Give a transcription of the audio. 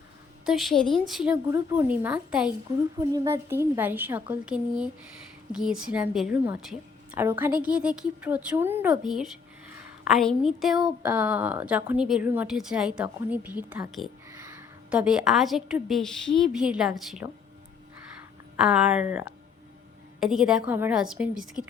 তো সেদিন ছিল গুরু পূর্ণিমা, তাই গুরু পূর্ণিমার দিন বাড়ির সকলকে নিয়ে গিয়েছিলাম বেলুড় মঠে। আর ওখানে গিয়ে দেখি প্রচণ্ড ভিড়। আর এমনিতেও যখনই বেলুড় মঠে যাই তখনই ভিড় থাকে, তবে আজ একটু বেশি ভিড় লাগছিল। আর এদিকে দেখো আমার হাজব্যান্ড বিস্কিট।